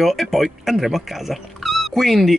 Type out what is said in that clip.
E poi andremo a casa. Quindi